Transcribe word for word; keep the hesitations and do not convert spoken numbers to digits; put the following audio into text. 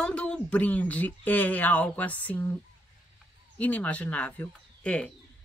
Quando o brinde é algo assim inimaginável, é.